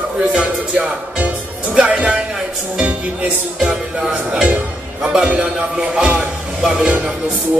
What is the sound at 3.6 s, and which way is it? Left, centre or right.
A man's voice, centre.